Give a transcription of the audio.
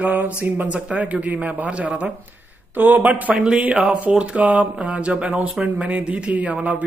का सीन बन सकता है क्योंकि मैं बाहर जा रहा था। तो but finally 4th का जब अनाउंसमेंट मैंने दी थी या मतलब।